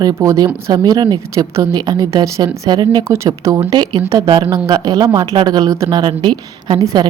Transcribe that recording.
రేపు ఉదయం సమీర నీకు చెప్తుంది అని దర్శన్ శరణ్యకు చెప్తూ ఉంటే ఇంత దారుణంగా ఎలా మాట్లాడగలుగుతున్నారండి అని.